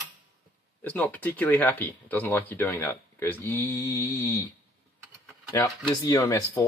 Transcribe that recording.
It's not particularly happy. It doesn't like you doing that. It goes eee. Now, this is the UMS4.